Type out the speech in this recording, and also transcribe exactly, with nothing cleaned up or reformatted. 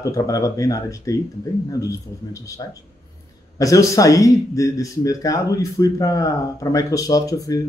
Eu trabalhava bem na área de T I também, né, do desenvolvimento do site. Mas eu saí de, desse mercado e fui para a Microsoft. Eu